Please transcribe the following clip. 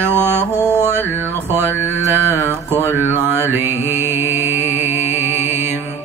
وهو الخلاق العليم.